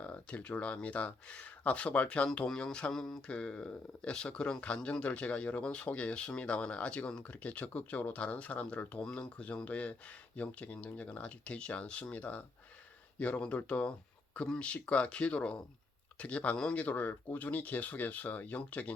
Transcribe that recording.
될 줄로 압니다. 앞서 발표한 동영상에서 그런 간증들을 제가 여러 번 소개했습니다만 아직은 그렇게 적극적으로 다른 사람들을 돕는 그 정도의 영적인 능력은 아직 되지 않습니다. 여러분들도 금식과 기도로 특히 방언기도를 꾸준히 계속해서 영적인